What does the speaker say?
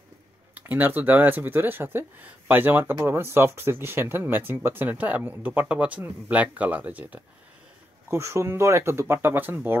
Inner তো দেওয়া আছে ভিতরে, সাথে পায়জামার কাপড় পাবেন সফট সিল্কি শ্যান্টেন ম্যাচিং পাচ্ছেন এটা। এবং দুপাট্টা পাচ্ছেন ব্ল্যাক কালার, এই যে এটা খুব সুন্দর একটা দুপাট্টা পাচ্ছেন বড়।